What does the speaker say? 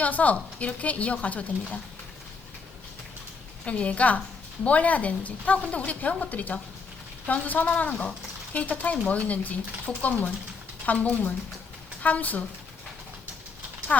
이어서 이렇게 이어가셔도 됩니다. 그럼 얘가 뭘 해야 되는지 다 근데 우리 배운 것들이죠. 변수 선언하는 거, 데이터 타입 뭐 있는지, 조건문, 반복문, 함수 다.